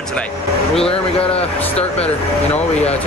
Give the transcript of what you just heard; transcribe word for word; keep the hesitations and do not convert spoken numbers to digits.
Tonight. We learn we gotta start better. You know, we uh,